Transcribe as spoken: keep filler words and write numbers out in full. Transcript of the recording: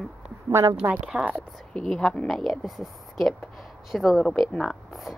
One of my cats, who you haven't met yet, this is Skip. She's a little bit nuts.